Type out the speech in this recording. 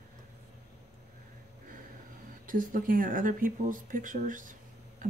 Just looking at other people's pictures.